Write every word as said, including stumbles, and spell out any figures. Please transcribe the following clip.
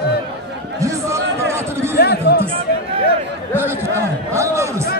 Yuz dollarni otini beringlar tez. Baraka, Almamiz.